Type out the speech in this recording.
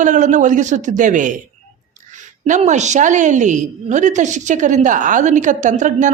ಒದಗಿಸುತ್ತಿದ್ದೇವೆ. ನಮ್ಮ ಶಾಲೆಯಲ್ಲಿ ನುರಿತ ಶಿಕ್ಷಕರಿಂದ ಆಧುನಿಕ ತಂತ್ರಜ್ಞಾನ.